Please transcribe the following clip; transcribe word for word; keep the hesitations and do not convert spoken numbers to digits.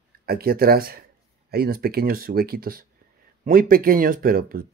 Aquí atrás hay unos pequeños huequitos, muy pequeños, pero pues.